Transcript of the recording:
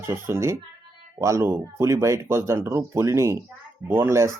వస్తుంది. వాళ్ళు పులి బయటకు వస్తుంటారు, పులిని బోన్లు వేస్తారు.